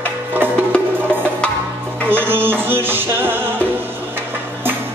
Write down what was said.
روز و شب.